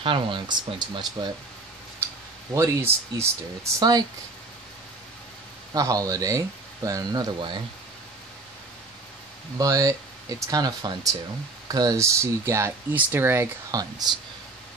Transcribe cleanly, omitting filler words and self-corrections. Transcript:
I don't want to explain too much, but what is Easter? It's like a holiday, but in another way. But it's kind of fun too, because you got Easter egg hunts.